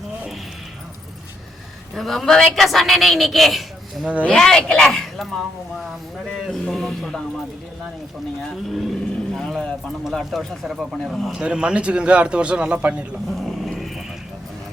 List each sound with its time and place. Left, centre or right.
2.0 s a woman's voice: centre
8.7 s a woman's voice: centre
11.3 s a man's voice: centre
13.2 s dog: centre